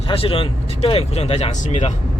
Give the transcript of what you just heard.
사실은 특별하게 고장 나지 않습니다.